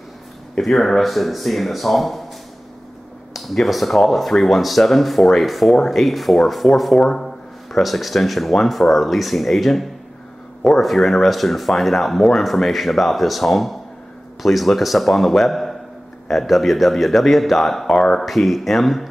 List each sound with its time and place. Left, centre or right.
0.6 s speech: centre
3.3 s speech: centre
18.2 s speech: centre